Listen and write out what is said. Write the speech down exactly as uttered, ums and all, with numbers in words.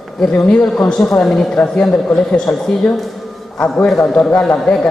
Y reunido el Consejo de Administración del Colegio Salzillo, acuerda otorgar las becas.